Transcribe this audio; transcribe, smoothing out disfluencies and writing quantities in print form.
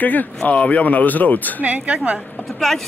Kijk. Ah, jammer nou, dat is rood. Nee, kijk maar. Op de plaatje.